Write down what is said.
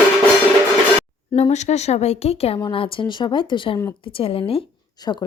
নমস্কার সবাইকে, কেমন আছেন সবাই? তুষার মুক্তি চ্যানেলে সকল।